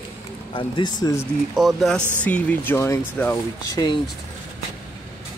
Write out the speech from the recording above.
And this is the other CV joint that we changed.